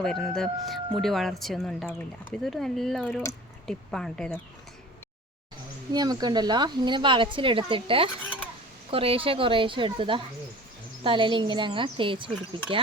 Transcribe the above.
വരുന്നത്, മുടി വളർച്ചയൊന്നും ഉണ്ടാവില്ല. അപ്പോൾ ഇതൊരു നല്ലൊരു ടിപ്പാണ് കേട്ടോ ഇത്. ഇനി നമുക്കുണ്ടല്ലോ ഇങ്ങനെ വകച്ചിലെടുത്തിട്ട് കുറേശ്ശെ കുറേശ്ശെ എടുത്തതാ തലയിൽ ഇങ്ങനെ അങ്ങ് തേച്ച് പിടിപ്പിക്കുക.